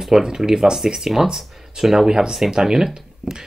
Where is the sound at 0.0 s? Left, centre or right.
Centre.